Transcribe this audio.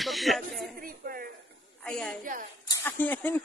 Vlog eh. Ayan. Ayan.